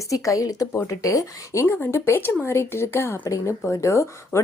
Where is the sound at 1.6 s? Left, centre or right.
Left.